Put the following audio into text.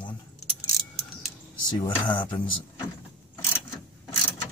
See what happens.